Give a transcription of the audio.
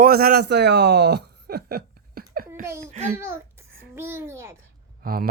오, 살았어요. 근데 이걸로 밍 해야 돼. 아.